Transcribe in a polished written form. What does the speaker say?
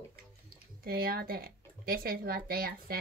This is what they are.